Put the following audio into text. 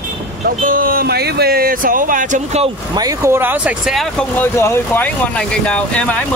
Động cơ máy V6 3.0, máy khô ráo sạch sẽ, không hơi thừa hơi khói, ngon lành cành đào, êm ái.